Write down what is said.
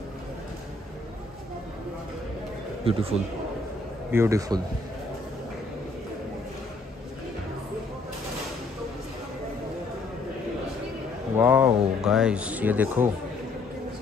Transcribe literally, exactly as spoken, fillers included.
Beautiful beautiful. Wow guys, ये देखो।